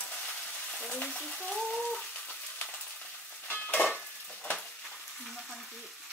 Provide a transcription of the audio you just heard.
美味しそう。こんな感じ。